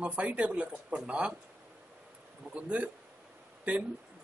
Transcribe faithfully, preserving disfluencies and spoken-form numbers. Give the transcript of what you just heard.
நம்ம ஃபைவ் டேபிளில் கட் பண்ணால் நமக்கு வந்து டென்.